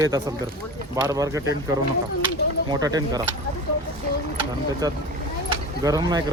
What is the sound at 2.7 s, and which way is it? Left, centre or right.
Speech, centre.